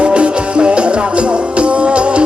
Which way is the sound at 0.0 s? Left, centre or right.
Right.